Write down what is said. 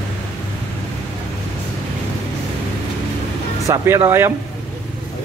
Sapi atau ayam?